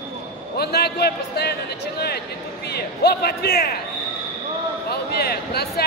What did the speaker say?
Он ногой постоянно начинает, не тупи. Оп, ответ! Балбес, бросай.